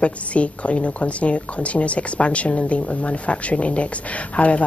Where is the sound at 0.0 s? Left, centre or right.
Left.